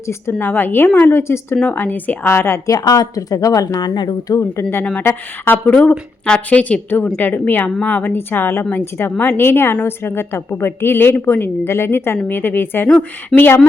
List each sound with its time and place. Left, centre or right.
0.1 s a woman's voice: left
0.4 s a woman's voice: left
2.6 s a woman's voice: left
5.6 s a woman's voice: left